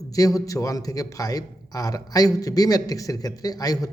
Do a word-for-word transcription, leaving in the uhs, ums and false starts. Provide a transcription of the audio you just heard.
J হচ্ছে one থেকে five, R I হচ্ছে বি ম্যাট্রিক্সের ক্ষেত্রে আই হচ্ছে।